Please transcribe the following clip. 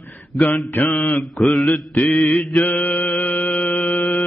गांठ्यां खुलती जाए।